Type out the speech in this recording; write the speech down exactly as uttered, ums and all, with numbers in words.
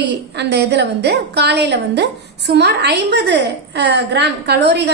அந்த இதுல வந்து காலையில வந்து சுமார் ஐம்பது கிராம் கலோரிகள்.